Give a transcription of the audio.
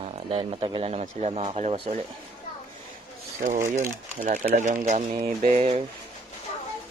Dahil matagal na naman sila makakalawas uli. So yun, wala talagang gummy bear.